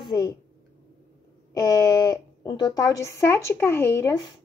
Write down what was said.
Fazer um total de 7 carreiras.